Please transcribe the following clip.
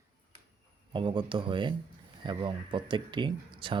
অবগত হয়ে এবং প্রত্যেকটি ছাত্র।